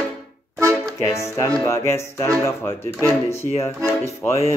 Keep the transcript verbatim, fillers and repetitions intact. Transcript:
Gestern war gestern, doch heute bin ich hier. Ich freue